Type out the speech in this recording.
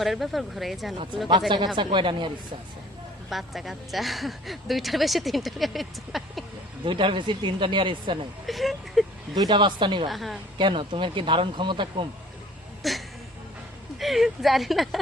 ঘরের ব্যাপার ঘরেই জানো। লোকে আচ্ছা, বাচ্চা কাচ্চা জানে লাভ নেই। কয়টা নেওয়ার ইচ্ছা আছে? বাচ্চা কাচ্চা দুইটার বেশি তিনটা নেওয়ার ইচ্ছা নাই। দুইটার বেশি তিনটা নেওয়ার ইচ্ছা নেই? দুইটা বাচ্চা নিবা? হ্যাঁ। কেন, তোমার কি ধারণ ক্ষমতা কম? জানি না।